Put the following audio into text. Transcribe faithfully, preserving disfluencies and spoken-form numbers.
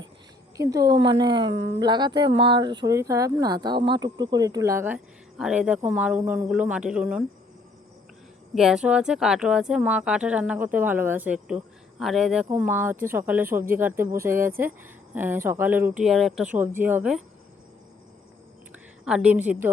কিন্তু মানে লাগাতে মার শরীর খারাপ না, তাও মা টুকটুক করে একটু লাগায়। আর এই দেখো মার উনুনগুলো, মাটির উনুন, গ্যাসও আছে কাঠও আছে। মা কাঠে রান্না করতে ভালোবাসে একটু। আর এই দেখো মা হচ্ছে সকালে সবজি কাটতে বসে গেছে। সকালে রুটি আর একটা সবজি হবে আর ডিম সিদ্ধ।